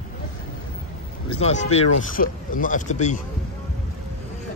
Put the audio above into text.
It's nice to be here on foot and not have to be.